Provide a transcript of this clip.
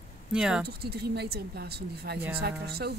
Ja. Gewoon toch die 3 meter in plaats van die 5. Want zij krijgt zoveel.